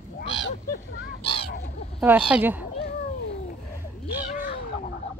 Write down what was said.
Давай, ходи.